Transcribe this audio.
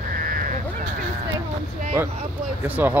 But we're just gonna stay home today. But I'm gonna upload guess I'll